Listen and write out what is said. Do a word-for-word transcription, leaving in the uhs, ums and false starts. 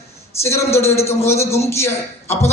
சிகரம் தொடு எடுக்கும்போது கும்கியை அப்போ.